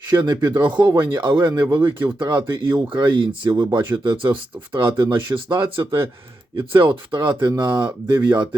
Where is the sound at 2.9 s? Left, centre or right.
Right.